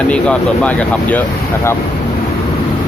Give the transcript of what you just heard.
อันนี้ก็ส่วนมากจะทำเยอะนะครับ